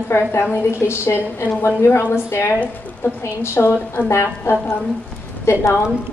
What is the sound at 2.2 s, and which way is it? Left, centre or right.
A woman's voice, left.